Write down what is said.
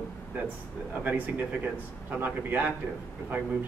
that's of any significance, so I'm not going to be active. If I move